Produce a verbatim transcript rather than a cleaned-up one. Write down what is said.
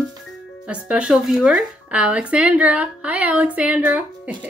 A special viewer, Alexandra. Hi, Alexandra.